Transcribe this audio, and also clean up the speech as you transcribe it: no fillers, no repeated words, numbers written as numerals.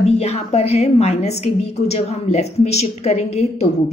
b यहाँ पर है, माइनस के b को जब हम लेफ्ट में शिफ्ट करेंगे तो वो